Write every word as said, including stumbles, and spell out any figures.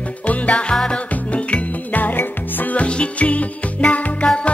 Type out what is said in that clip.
온다 하던 그날은 수없이 지나가.